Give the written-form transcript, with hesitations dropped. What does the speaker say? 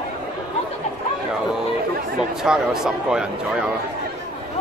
有目測有10個人左右啦。